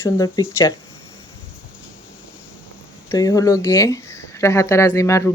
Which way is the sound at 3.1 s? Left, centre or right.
Centre.